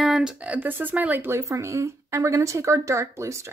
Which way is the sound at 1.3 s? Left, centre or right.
Right.